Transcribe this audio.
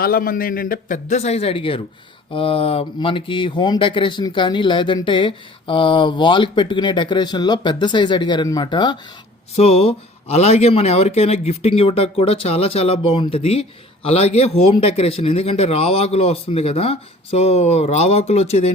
చాలామంది ఏంటంటే పెద్ద సైజ్ అడిగారు. మనకి హోమ్ డెకరేషన్ కానీ లేదంటే వాల్కి పెట్టుకునే డెకరేషన్లో పెద్ద సైజ్ అడిగారనమాట. సో అలాగే మనం ఎవరికైనా గిఫ్టింగ్ ఇవ్వటానికి కూడా చాలా చాలా బాగుంటుంది. అలాగే హోమ్ డెకరేషన్, ఎందుకంటే రావాకులో వస్తుంది కదా, సో రావాకులో వచ్చేది.